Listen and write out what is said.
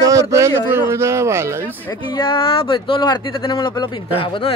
El pelo, pero me da bala. Es que ya, pues todos los artistas tenemos los pelos pintados. Pues, ¿no?